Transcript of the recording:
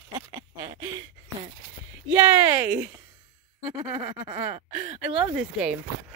Yay! I love this game.